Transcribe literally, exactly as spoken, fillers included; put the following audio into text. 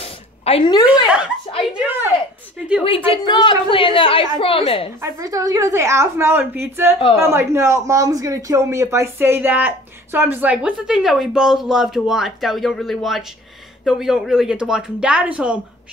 I knew it! I knew it! We do. We did not plan that, I promise. First, at first I was gonna say Aphmau and pizza, oh. But I'm like, no, Mom's gonna kill me if I say that. So I'm just like, what's the thing that we both love to watch that we don't really watch, that we don't really get to watch when Dad is home?